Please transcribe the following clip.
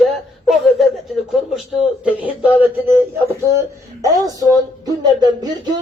Orada devletini kurmuştu, tevhid davetini yaptı. En son günlerden bir gün.